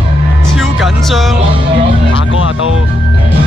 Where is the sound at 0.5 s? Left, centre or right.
Centre.